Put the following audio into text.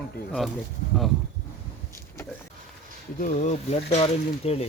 ಉಂಟು ಈಗ ಸದ್ಯಕ್ಕೆ. ಇದು ಬ್ಲಡ್ ಆರೆಂಜ್ ಅಂತೇಳಿ.